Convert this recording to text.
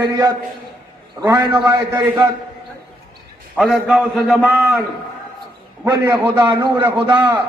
শরীয়ত, রহনুমায়ে তরিকত হযরত গাউস জামান, ওলি খুদা, নূর খুদা।